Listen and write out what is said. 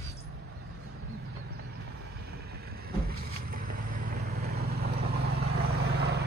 (no speech)